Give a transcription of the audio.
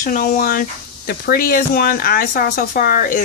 One. The prettiest one I saw so far is